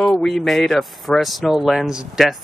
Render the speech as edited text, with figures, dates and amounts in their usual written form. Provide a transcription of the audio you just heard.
We made a Fresnel lens death